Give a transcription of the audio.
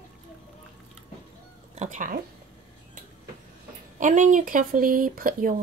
Okay. And then you carefully put your